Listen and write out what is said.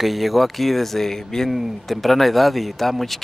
Que llegó aquí desde bien temprana edad y estaba muy chiquito.